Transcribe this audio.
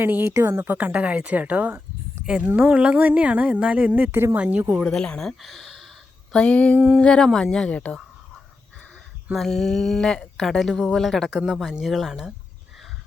എണീറ്റ് വന്നപ്പോൾ കണ്ട കാഴ്ച കേട്ടോ. എന്നും ഉള്ളത് തന്നെയാണ്, എന്നാലും ഇന്ന് ഇത്തിരി മഞ്ഞ് കൂടുതലാണ്. ഭയങ്കര മഞ്ഞാ കേട്ടോ. നല്ല കടൽ പോലെ കിടക്കുന്ന മഞ്ഞുകളാണ്.